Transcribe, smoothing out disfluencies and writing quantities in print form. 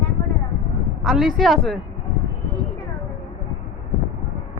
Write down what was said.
আর লিচি আছে।